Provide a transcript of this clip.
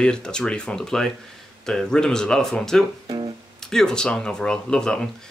That's really fun to play. The rhythm is a lot of fun too. Beautiful song overall, love that one.